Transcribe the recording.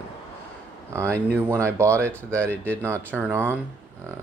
I knew when I bought it that it did not turn on.